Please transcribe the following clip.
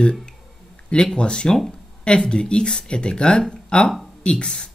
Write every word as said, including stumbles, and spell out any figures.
L'équation f de x est égale à x.